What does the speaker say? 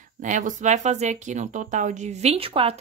Né? Você vai fazer aqui no total de 24